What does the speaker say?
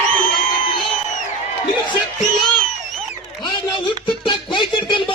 ನಿಮಗೆ ಶಕ್ತಿ ಇಲ್ಲ. ನಾವು ಹುಟ್ಟುತ್ತಾ ಕೊಯ್ಕಿಡ್ಕೊಂಡು.